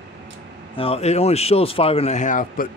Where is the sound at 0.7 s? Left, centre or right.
Left.